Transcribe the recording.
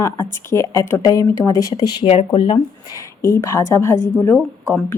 আজকে এতটাই আমি তোমাদের সাথে শেয়ার করলাম। এই ভাজাভাজিগুলো কমপ্লিট।